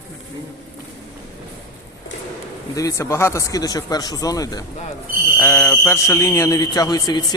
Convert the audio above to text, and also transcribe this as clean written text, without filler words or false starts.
Дивіться, багато скидочок в першу зону йде. Перша лінія не відтягується від.